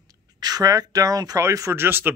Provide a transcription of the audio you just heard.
Track down probably for just the